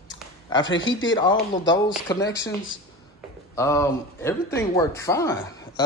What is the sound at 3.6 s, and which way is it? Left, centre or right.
Speech, centre.